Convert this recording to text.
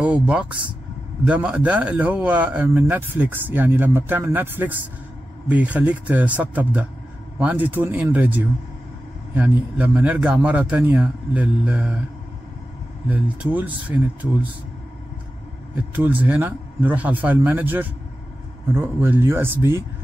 Box ده اللي هو من Netflix، يعني لما بتعمل Netflix بيخليك تسطب ده. وعندي TuneIn Radio. يعني لما نرجع مرة تانية لل tools، فين ال tools؟ ال tools هنا، نروح على ال file manager وال USB.